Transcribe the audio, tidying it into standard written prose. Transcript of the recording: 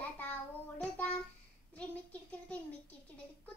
லதாவோடு தான். திரிமிக்கிருக்கிறது மிக்கிருக்கிறது.